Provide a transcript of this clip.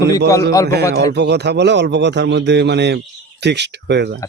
অল্প কথা বলে, অল্প কথার মধ্যে মানে ফিক্সড হয়ে যায়।